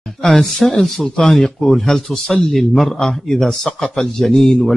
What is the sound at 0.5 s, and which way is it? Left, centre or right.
A man's voice, centre.